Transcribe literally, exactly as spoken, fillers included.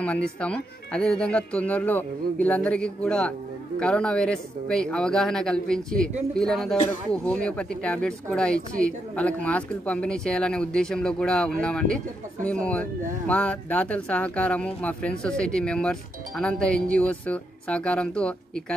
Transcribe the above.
అందిస్తాము. అదేవిధంగా తొందరలో వీళ్ళందరికీ కూడా కరోనా వైరస్ పై అవగాహన కల్పించి వీలైనంత వరకు హోమియోపతి ట్యాబ్లెట్స్ కూడా ఇచ్చి వాళ్ళకి మాస్కులు పంపిణీ చేయాలనే ఉద్దేశంలో కూడా ఉన్నామండి. మేము మా దాతల సహకారము, మా friends society members, అనంత ఎన్జిఓస్ సహకారంతో ఈ.